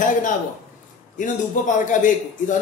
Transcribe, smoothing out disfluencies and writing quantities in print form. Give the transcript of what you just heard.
ಹೇಗೆ ನಾವು ಇನ್ನೊಂದು ಉಪಪಾದಕ ಬೇಕು. ಇದು.